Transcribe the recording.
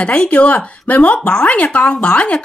Thấy chưa? Mai mốt bỏ nha con, bỏ nha.